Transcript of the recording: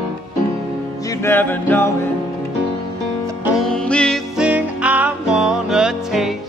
You'd never know it. The only thing I wanna taste.